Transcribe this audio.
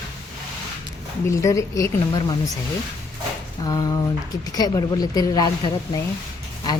Builder एक number माणूस आहे. किती काय बडबडलं तरी राग धरत नाही.